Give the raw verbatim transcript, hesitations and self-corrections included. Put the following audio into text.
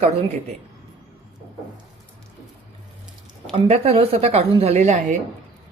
काढून घेते. आंब्याचा रस आता काढून झालेला आहे.